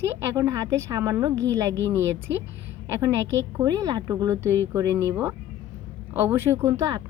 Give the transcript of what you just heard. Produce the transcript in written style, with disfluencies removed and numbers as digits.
এখন হাতে সামান্য ঘি লাগিয়ে নিয়েছি। এখন এক এক করে লাড্ডুগুলো তৈরি করে নিব। অবশ্যই কিন্তু।